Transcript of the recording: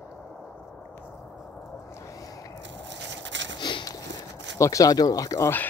Like I said, I don't.